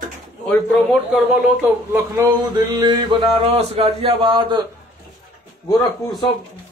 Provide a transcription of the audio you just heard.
और प्रमोट करबलो तो लखनऊ, दिल्ली, बनारस, गाजियाबाद, गोरखपुर सब।